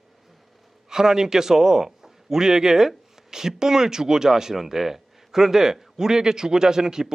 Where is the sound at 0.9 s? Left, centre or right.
Centre.